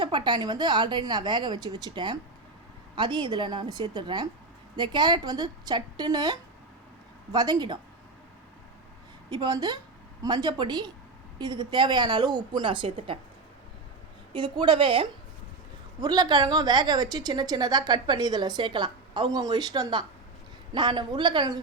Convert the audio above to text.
பட்டாணி வந்து ஆல்ரெடி நான் வேக வச்சு வச்சுட்டேன். அதையும் இதில் நான் சேர்த்துடுறேன். இந்த கேரட் வந்து சட்டுன்னு வதங்கிடும். இப்போ வந்து மஞ்சப்பொடி, இதுக்கு தேவையான அளவு உப்பு நான் சேர்த்துட்டேன். இது கூடவே உருளைக்கிழங்கும் வேக வச்சு சின்ன சின்னதாக கட் பண்ணி இதில் சேர்க்கலாம். அவங்கவுங்க இஷ்டம்தான். நான் உருளைக்கிழங்கு.